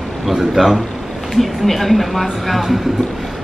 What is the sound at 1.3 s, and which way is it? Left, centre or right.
Speech, centre.